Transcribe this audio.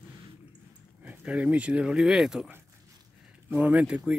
Cari amici dell'Oliveto, nuovamente qui.